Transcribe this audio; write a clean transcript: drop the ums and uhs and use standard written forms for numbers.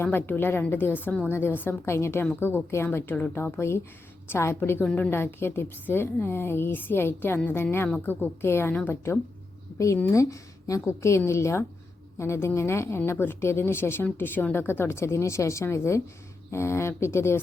പറ്റില്ല. 2 ദിവസം 3 ദിവസം കഴിഞ്ഞിട്ടേ നമുക്ക് കുക്ക് ചെയ്യാൻ പറ്റുള്ളൂ കേട്ടോ. അപ്പോൾ ഈ ചായപ്പൊടി കൊണ്ടുണ്ടാക്കിയ ടിപ്സ് ഈസി ആയിട്ട് അന്ന് തന്നെ നമുക്ക് കുക്ക് ചെയ്യാനും പറ്റും. അപ്പോൾ ഇന്ന് ഞാൻ കുക്ക് ചെയ്യുന്നില്ല. ഞാനിതിങ്ങനെ എണ്ണ പുരട്ടിയതിന് ശേഷം ടിഷ്യൂ കൊണ്ടൊക്കെ തുടച്ചതിന് ശേഷം ഇത് പിറ്റേ ദിവസം.